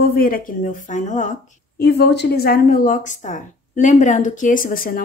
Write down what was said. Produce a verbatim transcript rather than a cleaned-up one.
Vou vir aqui no meu Fine Lock e vou utilizar o meu Lock Star. Lembrando que, se você não